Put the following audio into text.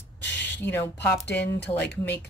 you know, popped in to like make